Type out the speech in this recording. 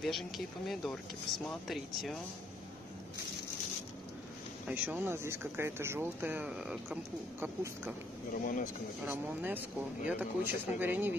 Свеженькие помидорки, посмотрите. А еще у нас здесь какая-то желтая капустка. Романеско написано. Романеско. Я такую, честно говоря, не видела.